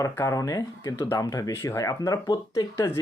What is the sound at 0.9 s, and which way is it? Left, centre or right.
Speech, left.